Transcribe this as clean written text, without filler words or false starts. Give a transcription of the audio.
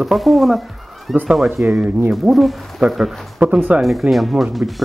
Запакована. Доставать я ее не буду, так как потенциальный клиент может быть.